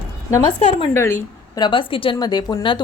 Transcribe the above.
नमस्कार मंडळी, प्रभास किचनमध्ये पुन्हा.